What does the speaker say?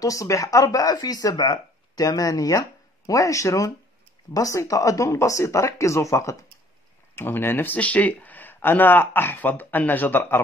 تصبح 4 في 7 28. بسيطة، أظن بسيطة، ركزوا فقط. وهنا نفس الشيء، أنا أحفظ أن جذر.